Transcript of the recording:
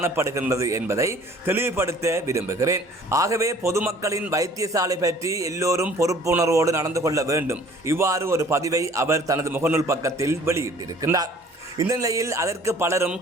காணப்படுகின்றது என்பதை தெளிவுபடுத்த விரும்புகிறேன். ஆகவே பொதுமக்களின் வைத்தியசாலை பற்றி எல்லோரும் பொறுப்புணர்வோடு நடந்து கொள்ள வேண்டும். இவ்வாறு ஒரு பதிவை அவர் தனது முகநூல் பக்கத்தில் வெளியிட்டிருக்கின்றார். இந்த நிலையில் அதற்கு பலரும்